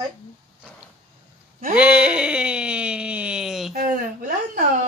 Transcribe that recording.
Yay! Ano, wala na.